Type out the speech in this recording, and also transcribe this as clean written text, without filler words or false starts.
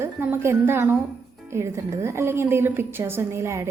നമുക്ക് എന്താണോ എഴുതേണ്ടത്, അല്ലെങ്കിൽ എന്തെങ്കിലും പിക്ചേഴ്സ് എന്തെങ്കിലും ആഡ്.